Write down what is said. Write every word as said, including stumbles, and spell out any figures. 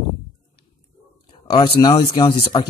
Alright, so now let's get on to this.